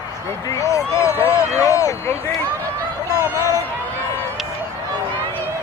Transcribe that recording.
Go deep. Go, go, go, You're open. Go deep. Come on, man.